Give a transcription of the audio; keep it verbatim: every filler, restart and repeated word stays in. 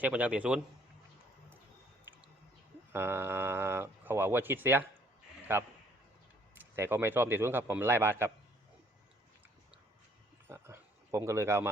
ช็คมาจากที่ศูนย์ อ่าเขาว่าหัวฉีดเสีย ครับ แต่ก็ไม่ซ่อมที่ศูนย์ครับผมไล่บาทครับ ผมก็เลยเอามา